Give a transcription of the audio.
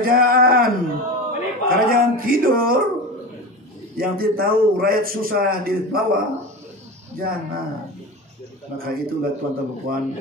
Kerajaan tidur yang tidak tahu rakyat susah di bawah, jangan. Maka itulah tuan-tuan puan.